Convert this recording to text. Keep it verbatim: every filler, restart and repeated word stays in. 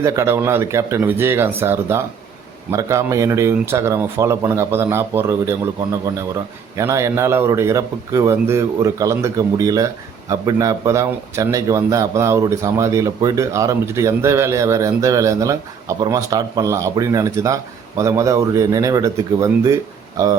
கடவுள்னா அது captain Vijayakanth sir தான். மறக்காமல் என்னுடைய இன்ஸ்டாகிராமை ஃபாலோ பண்ணுங்கள். அப்போ தான் நான் போடுற வீடியோ உங்களுக்கு ஒன்று ஒன்று வரும். ஏன்னா என்னால் அவருடைய இறப்புக்கு வந்து ஒரு கலந்துக்க முடியல. அப்படி நான் இப்போ தான் சென்னைக்கு வந்தேன். அப்போ தான் அவருடைய சமாதியில் போயிட்டு ஆரம்பிச்சுட்டு எந்த வேலையாக வேறு எந்த வேலையாக இருந்தாலும் அப்புறமா ஸ்டார்ட் பண்ணலாம் அப்படின்னு நினச்சி தான் முத முத அவருடைய நினைவிடத்துக்கு வந்து.